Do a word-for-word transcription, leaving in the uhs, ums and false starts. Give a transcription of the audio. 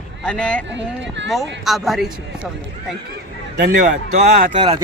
અને હું બહુ આભારી છું સૌનો. Thank you. ધન્યવાદ. તો આ હતા.